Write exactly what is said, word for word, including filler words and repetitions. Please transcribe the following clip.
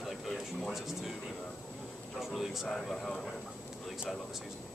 Like Coach wants us to, and uh, just really excited about how it went. Really excited about the season.